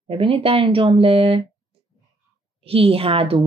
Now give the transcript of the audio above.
ببینید در این جمله he had.